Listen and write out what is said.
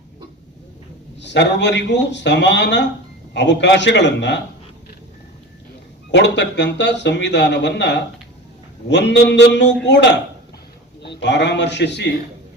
ಸರ್ವರಿಗೂ ಸಮಾನ ಅವಕಾಶಗಳನ್ನ ಕೊಡ್ತಕ್ಕಂಥ ಸಂವಿಧಾನವನ್ನ ಒಂದೊಂದನ್ನೂ ಕೂಡ ಪರಾಮರ್ಶಿಸಿ.